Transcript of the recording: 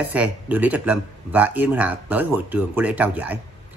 Xe đưa Lý Trạch Lâm và Yên Hạ tới hội trường của lễ trao giải.